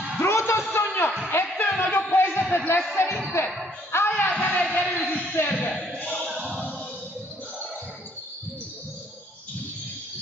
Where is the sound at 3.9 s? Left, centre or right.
Left.